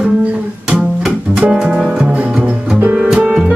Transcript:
(no speech)